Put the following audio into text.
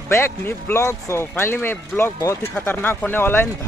Back new blog. So finally में blog बहुत ही खतरनाक होने वाला है।